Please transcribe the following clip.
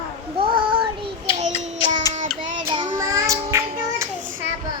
বড়ি। দুধ খাবো।